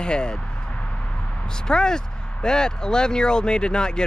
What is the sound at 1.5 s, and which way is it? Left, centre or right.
Speech, centre.